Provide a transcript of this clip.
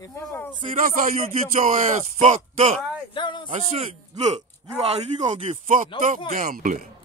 See, that's how you get your ass fucked up. I should look. You out here, you gonna get fucked up gambling.